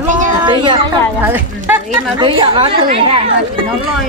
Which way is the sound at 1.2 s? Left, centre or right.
Centre.